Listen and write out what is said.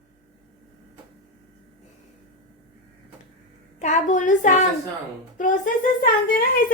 काय बोलू सांग? सांग. प्रोसेसच सांगते ना हे.